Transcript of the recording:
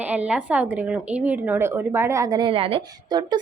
എല്ലാ സൗകര്യങ്ങളും ഈ വീടിനോട് ഒരുപാട് അകലെയില്ലാതെ തൊട്ട്.